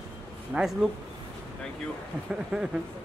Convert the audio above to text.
Nice look. Thank you.